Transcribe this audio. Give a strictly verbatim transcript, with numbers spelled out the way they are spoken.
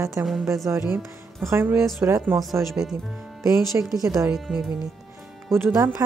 صورتمون بذاریم، می‌خوایم روی صورت ماساژ بدیم به این شکلی که دارید می‌بینید. حدوداً.